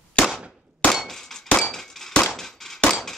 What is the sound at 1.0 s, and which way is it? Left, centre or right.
Clang, centre.